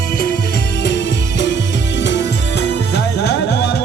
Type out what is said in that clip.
જય જય.